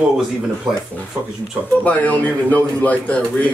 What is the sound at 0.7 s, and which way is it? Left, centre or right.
Speech, centre.